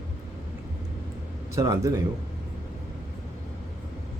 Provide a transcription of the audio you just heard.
잘 안 되네요.